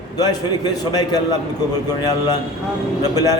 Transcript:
দোয়া শরীক হয়ে সবাইকে আল্লাহ আপনি কবুল করুন আল্লাহ রব্বুল।